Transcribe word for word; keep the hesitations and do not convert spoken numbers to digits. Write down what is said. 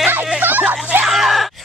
I told you!